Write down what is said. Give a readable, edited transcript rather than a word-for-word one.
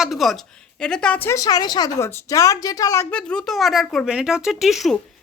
গজ, এটাতে আছে 7.5 গজ। যার যেটা লাগবে দ্রুত অর্ডার করবেন। এটা হচ্ছে টিস্যু।